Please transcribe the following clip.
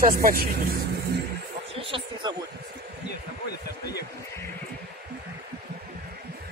Сейчас починишься. Вообще сейчас не заводится. Нет, заводится, я доехал.